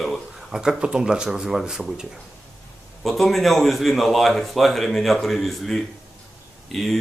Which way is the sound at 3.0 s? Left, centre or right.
Centre.